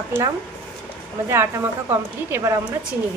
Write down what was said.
মাখলাম, আমাদের আটা মাখা কমপ্লিট। এবার আমরা চিনি।